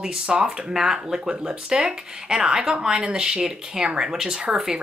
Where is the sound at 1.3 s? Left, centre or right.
Right.